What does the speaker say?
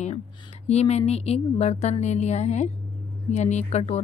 ये मैंने एक बर्तन ले लिया है, यानी एक कटोरा।